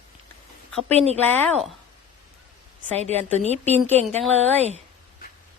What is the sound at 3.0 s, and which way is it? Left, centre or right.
A woman's voice, centre.